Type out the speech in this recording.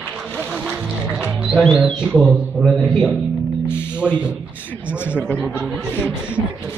Gracias, chicos, por la energía. Muy bonito.